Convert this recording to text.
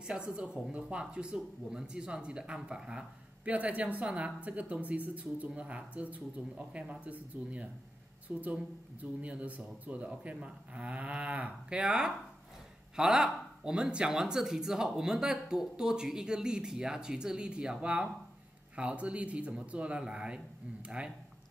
下次这红的话，就是我们计算机的按法哈，不要再这样算了，这个东西是初中的哈，这是初中的，OK 吗？这是 Junior，初中 Junior 的时候做的，OK 吗？啊，OK 啊。好了，我们讲完这题之后，我们再多多举一个例题啊，举这个例题好不好？好，这例题怎么做呢？来，来。